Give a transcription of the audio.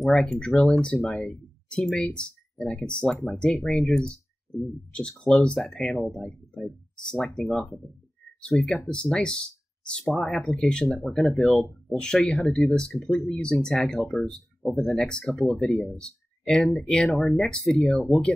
Where I can drill into my teammates and I can select my date ranges and just close that panel by selecting off of it. So we've got this nice spa application that we're going to build. We'll show you how to do this completely using TagHelpers over the next couple of videos. And in our next video, we'll get